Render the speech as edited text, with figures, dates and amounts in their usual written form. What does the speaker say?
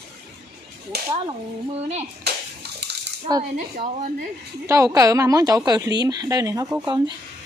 Trâu cờ mà món trâu cờ lý mà đây này nó có con.